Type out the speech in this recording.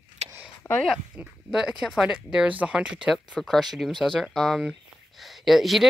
Yeah, but I can't find it. There's the hunter tip for Crusher Doomscizor. Yeah, he